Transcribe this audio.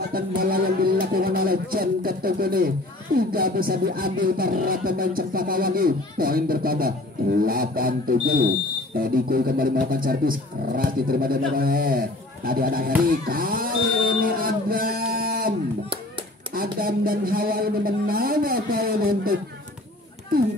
Dan bola yang dilakukan oleh Jen Ketuk ini tidak bisa diambil para pemain Cempaka Wangi. Poin bertambah 8-7. Edi Kuy kembali melakukan servis keras diterima dan oleh tadi ada Heri, kali ini Adam dan Hawa ini menambah poin untuk tim.